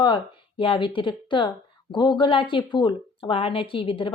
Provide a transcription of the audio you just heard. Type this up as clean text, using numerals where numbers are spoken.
या व्यतिरिक्त घोगलाचे फूल वाहण्याची विदर्भात.